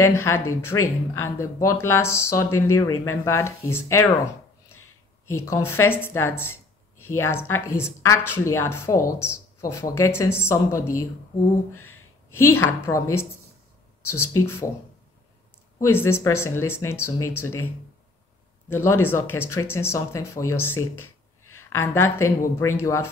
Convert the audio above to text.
Then had a dream, and the butler suddenly remembered his error. He confessed that he's actually at fault for forgetting somebody who he had promised to speak for. Who is this person listening to me today? The Lord is orchestrating something for your sake, and that thing will bring you out.